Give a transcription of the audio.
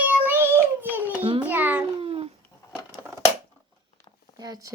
Boyalı inceleyeceğim. Gerçekten.